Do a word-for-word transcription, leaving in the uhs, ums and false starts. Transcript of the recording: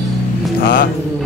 Đó.